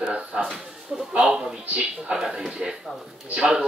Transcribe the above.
クラス3、青の道博多行きです。閉まるド